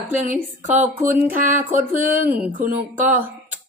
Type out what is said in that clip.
เรื่องนี้ขอบคุณค่ะโค้ชพึ่งคุณนุกก็